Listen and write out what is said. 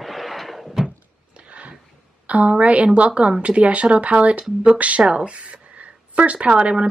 All right, and welcome to the eyeshadow palette bookshelf. First palette I want to